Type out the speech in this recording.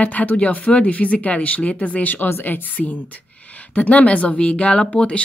Mert hát ugye a földi fizikális létezés az egy szint. Tehát nem ez a végállapot, és